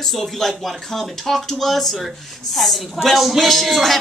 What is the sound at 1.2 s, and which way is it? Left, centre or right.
Speech, centre.